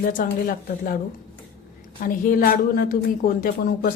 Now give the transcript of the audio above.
चांगले लागतात लाडू. आणि हे लाडू ना तुम्ही कोणत्या पण उपास.